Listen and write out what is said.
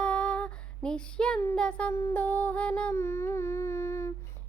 నిష్యంద సందోహనం.